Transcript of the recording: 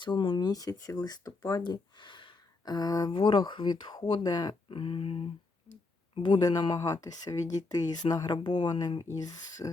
Цьому місяці, в листопаді, ворог відходить, буде намагатися відійти із награбованим, із